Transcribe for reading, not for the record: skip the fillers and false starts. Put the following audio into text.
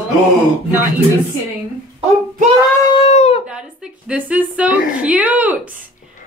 Oh, not even kidding. A bow! That is the, this is so cute.